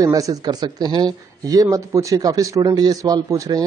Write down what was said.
Message कर सकते हैं। ये मत पूछिए, काफ़ी स्टूडेंट ये सवाल पूछ रहे हैं।